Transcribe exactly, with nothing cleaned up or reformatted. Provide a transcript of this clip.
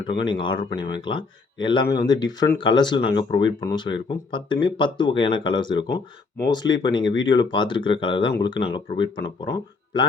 நீங்கள் ஆர்டர் பண்ணி வாங்கிக்கலாம். எல்லாமே வந்து டிஃப்ரெண்ட் கலர்ஸில் நாங்கள் ப்ரொவைட் பண்ணோம்னு சொல்லியிருக்கோம். பத்துமே பத்து வகையான கலர்ஸ் இருக்கும். மோஸ்ட்லி இப்போ நீங்கள் வீடியோவில் பார்த்துருக்கிற கலர் தான் உங்களுக்கு நாங்கள் ப்ரொவைட் பண்ண போகிறோம். பிளான்.